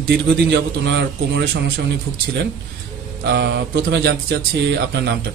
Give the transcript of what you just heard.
দীর্ঘদিন যাবত ওনার কোমরের সমস্যা উনি ভুগছিলেন। প্রথমে জানতে চাচ্ছি আপনার নামটা।